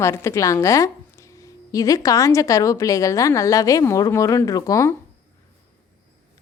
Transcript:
வறுத்துக்கலாங்க. இது காஞ்ச கருவேப்பிலைகள் தான், நல்லாவே மொறு மொறுன்னு இருக்கும்.